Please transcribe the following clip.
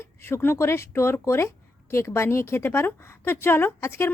শুকনো করে স্টোর করে কেক বানিয়ে খেতে পারো। তো চলো আজকের।